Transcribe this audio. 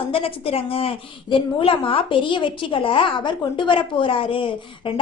சொந்த நட்சத்திரங்க. இதன் மூலமா பெரிய வெற்றிகளை அவர் கொண்டு வர போறாரு.